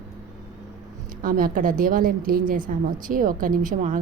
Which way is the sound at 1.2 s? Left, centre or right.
Right.